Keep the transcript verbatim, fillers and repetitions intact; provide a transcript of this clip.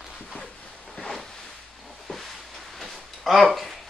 Okay.